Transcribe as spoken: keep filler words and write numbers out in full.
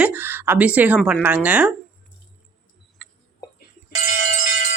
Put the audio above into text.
அபிஷேகம் பண்ணாங்க.